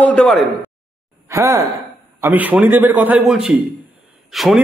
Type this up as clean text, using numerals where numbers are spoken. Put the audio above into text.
বলতে পারেন। হ্যাঁ, আমি শনিদেবের কথাই বলছি। শনি।